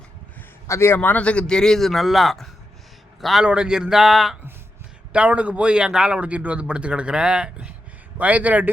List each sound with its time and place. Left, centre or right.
0.7 s a man's voice: left
0.9 s speech: left
1.2 s a man's voice: left; by 3.4 s centre
3.4 s speech: centre
5.1 s speech: right
6.1 s speech: right
8.2 s speech: right